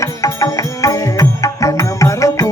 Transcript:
தென்னை மரம்.